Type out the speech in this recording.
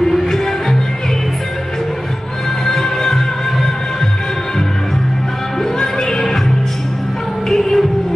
把我的爱情还给我。